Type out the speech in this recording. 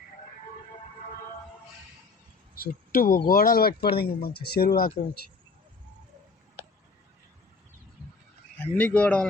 చుట్టూ గోడలు పట్టి పడింది మంచి చెరువు ఆక్రమించి అన్ని గోడలు.